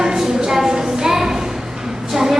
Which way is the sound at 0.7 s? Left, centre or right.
Centre.